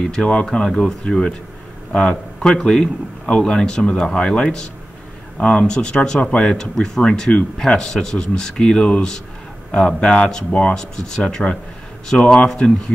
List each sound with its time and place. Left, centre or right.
0.0 s a man's voice: centre